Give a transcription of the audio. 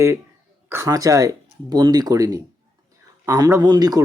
খাঁচায় বন্দি করিনি, আমরা বন্দি করব।